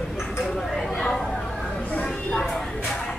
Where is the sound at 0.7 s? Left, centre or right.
Centre.